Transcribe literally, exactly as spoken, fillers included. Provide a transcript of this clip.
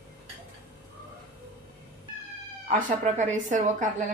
अशा प्रकारे सर्व कारल्याला.